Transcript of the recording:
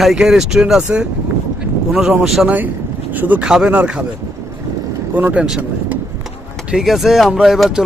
খাই খাই রেস্টুরেন্ট আছে, কোনো সমস্যা নাই, শুধু খাবেন আর খাবেন, কোনো টেনশন নাই। ঠিক আছে, আমরা এবার চলে।